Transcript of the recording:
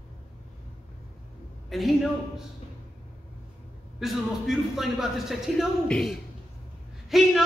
And he knows. This is the most beautiful thing about this text. He knows. He knows.